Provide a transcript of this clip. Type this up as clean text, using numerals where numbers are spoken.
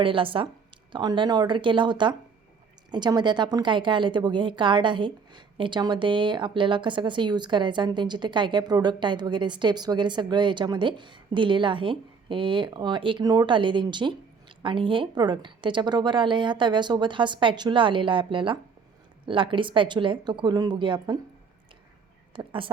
पडेल असा. तर ऑनलाईन ऑर्डर केला होता. याच्यामध्ये आता आपण काय काय आलं ते बघूया. हे कार्ड आहे, याच्यामध्ये आपल्याला कसं कसं यूज करायचं आणि त्यांचे ते काय काय प्रोडक्ट आहेत वगैरे, स्टेप्स वगैरे सगळं याच्यामध्ये दिलेलं आहे. हे एक नोट आले त्यांची आणि हे प्रोडक्ट त्याच्याबरोबर आलं. ह्या तव्यासोबत हा स्पॅच्युला आलेला आहे आपल्याला, लाकडी स्पॅच्युला आहे, तो खोलून बघूया आपण. तर असा.